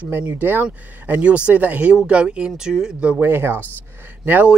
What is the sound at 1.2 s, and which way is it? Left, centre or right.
Speech, right.